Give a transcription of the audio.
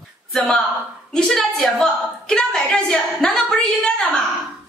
怎么？你是他姐夫，给他买这些，难道不是应该的吗？